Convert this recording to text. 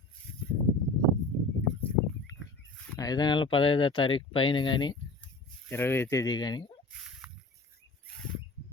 5వ నెల 15వ తారీఖు పైన కానీ 20వ తేదీ కానీ.